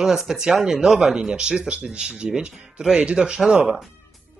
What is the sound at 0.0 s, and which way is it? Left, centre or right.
Speech, centre.